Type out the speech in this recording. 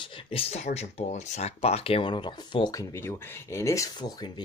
It's Sergeant Ballsack back in another fucking video. In this fucking video.